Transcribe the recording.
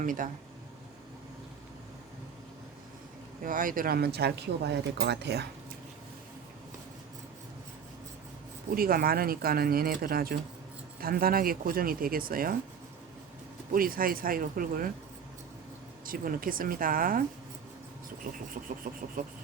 합니다. 이 아이들 한번 잘 키워봐야 될 것 같아요. 뿌리가 많으니까는 얘네들 아주 단단하게 고정이 되겠어요. 뿌리 사이사이로 흙을 집어넣겠습니다. 쏙쏙쏙쏙쏙쏙쏙.